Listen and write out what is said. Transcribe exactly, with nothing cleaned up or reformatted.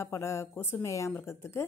பட கொசு மேயாமல் இருக்கிறதுக்கு.